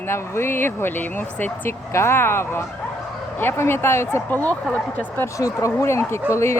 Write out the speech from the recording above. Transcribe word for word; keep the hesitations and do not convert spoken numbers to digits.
На виголі, йому все цікаво. Я пам'ятаю, це полохало під час першої прогулянки, коли він.